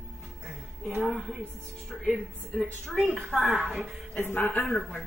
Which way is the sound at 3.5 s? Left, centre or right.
Centre.